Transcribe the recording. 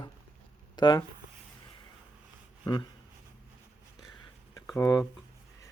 Tak? Tylko.